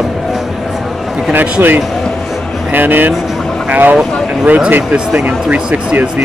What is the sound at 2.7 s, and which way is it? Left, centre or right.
Speech, right.